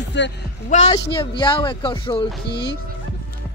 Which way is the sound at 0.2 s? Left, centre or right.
Left.